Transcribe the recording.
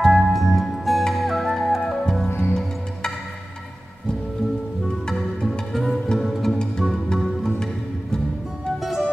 (no speech)